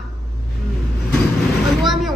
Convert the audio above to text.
嗯，那油外面。